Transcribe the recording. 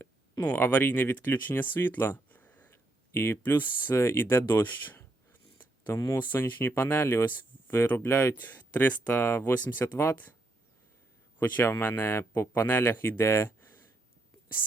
Ну, аварійне відключення світла. І плюс іде дощ. Тому сонячні панелі ось виробляють 380 Вт. Хоча в мене по панелях іде.